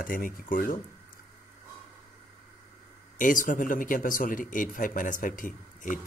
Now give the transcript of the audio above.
তাতে আমি কি কৰিলোঁ? এ স্কুৱাৰ ভেলুটো আমি কিমান পাইছোঁ already? 8 5 minus 5 3 8।